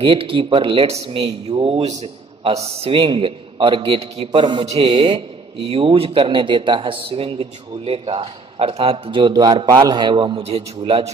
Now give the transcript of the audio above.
Gatekeeper lets me use a swing, और gate keeper मुझे use करने देता है स्विंग, झूले का, अर्थात जो द्वारपाल है वह मुझे झूला।